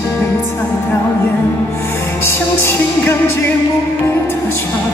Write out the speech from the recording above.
泪在表演，像情感节目里的。